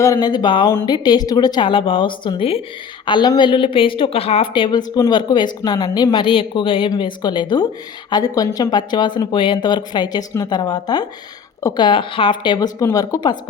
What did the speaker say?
అనేది బాగుండి టేస్ట్ కూడా చాలా బాగా వస్తుంది. అల్లం వెల్లుల్లి పేస్ట్ ఒక half table spoon వరకు వేసుకున్నానండి, మరీ ఎక్కువగా ఏం వేసుకోలేదు. అది కొంచెం పచ్చివాసన పోయేంత వరకు ఫ్రై చేసుకున్న తర్వాత ఒక half table spoon వరకు పసుపు.